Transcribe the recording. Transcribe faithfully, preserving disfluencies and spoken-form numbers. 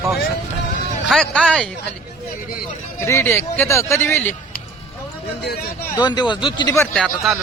पाहू शकता. काय काय आहे खाली? रेडी आहे. कधी कधी वेली? दोन दिवस. दूध किती भरते आता चालू?